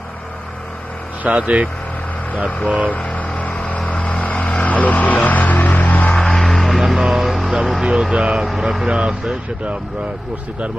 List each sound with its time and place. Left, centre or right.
1.2 s speech: right
2.6 s speech: right
3.0 s vehicle: left
4.6 s music: left
6.1 s music: centre
7.8 s vehicle: right
8.1 s speech: right